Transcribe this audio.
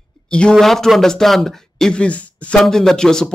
You have to understand if it's something that you're supposed